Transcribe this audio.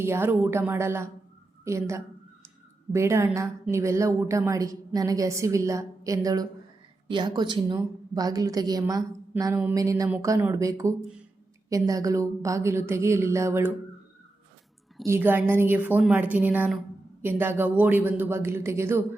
ಯಾರೂ ಊಟ ಮಾಡಲ್ಲ ಎಂದ. ಬೇಡ ಅಣ್ಣ, ನೀವೆಲ್ಲ ಊಟ ಮಾಡಿ, ನನಗೆ ಹಸಿವಿಲ್ಲ ಎಂದಳು. ಯಾಕೋ ಚಿನ್ನು, ಬಾಗಿಲು ತೆಗೆಯಮ್ಮ, ನಾನು ಒಮ್ಮೆ ನಿನ್ನ ಮುಖ ನೋಡಬೇಕು ಎಂದಾಗಲೂ ಬಾಗಿಲು ತೆಗೆಯಲಿಲ್ಲ ಅವಳು. ಈಗ ಅಣ್ಣನಿಗೆ ಫೋನ್ ಮಾಡ್ತೀನಿ ನಾನು ಎಂದಾಗ ಓಡಿ ಬಂದು ಬಾಗಿಲು ತೆಗೆದು.